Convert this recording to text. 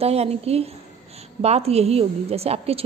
यानी कि बात यही होगी। जैसे आपके।